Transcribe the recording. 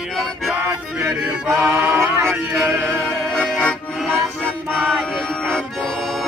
Опять перебает в нашем маленьком.